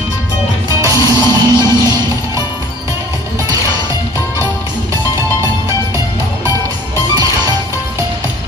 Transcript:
(no speech)